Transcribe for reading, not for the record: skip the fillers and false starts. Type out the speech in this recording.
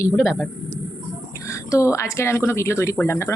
এই হলো ব্যাপার। তো আজকে আর আমি কোনো ভিডিও তৈরি করলাম না, কারণ।